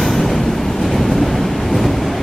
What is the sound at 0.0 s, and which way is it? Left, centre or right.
Train, centre.